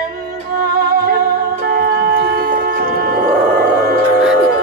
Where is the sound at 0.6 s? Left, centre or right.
Right.